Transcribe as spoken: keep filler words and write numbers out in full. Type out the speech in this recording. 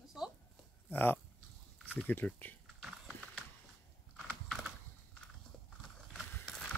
Sånn. Ja, sikkert lurt.